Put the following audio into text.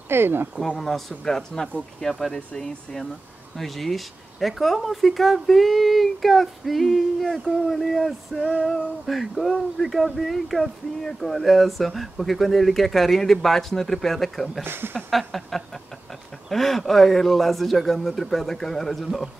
Ei, Naku. Como o nosso gato Naku, que quer aparecer em cena, nos diz, é como ficar bem cafinha com oleação. Como ficar bem cafinha com oleação. Porque quando ele quer carinho, ele bate no tripé da câmera. Olha ele lá se jogando no tripé da câmera de novo.